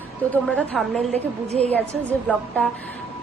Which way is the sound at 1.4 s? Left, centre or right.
Right.